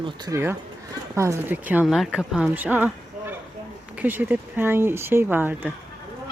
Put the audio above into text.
Oturuyor. Bazı dükkanlar kapanmış. Aa, köşede şey vardı.